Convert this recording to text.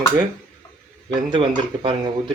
நமக்கு வெந்து வந்திருக்கு பாருங்கள்.